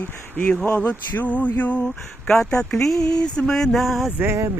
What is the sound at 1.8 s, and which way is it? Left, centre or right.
Speech, centre.